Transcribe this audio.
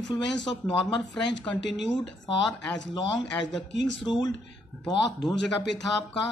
Influence of Norman French continued for as long as the kings ruled. Both दोनों जगह पे था आपका।